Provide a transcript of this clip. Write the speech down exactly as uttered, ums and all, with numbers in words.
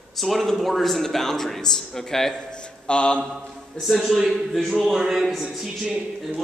So what are the borders and the boundaries, okay? Um, essentially, visual learning is a teaching and